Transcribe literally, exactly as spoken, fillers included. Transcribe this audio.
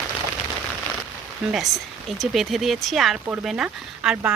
ব্যাস, এই যে বেঁধে দিয়েছি, আর পড়বে না। আর।